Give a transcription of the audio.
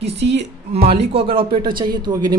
किसी मालिक को अगर ऑपरेटर चाहिए तो।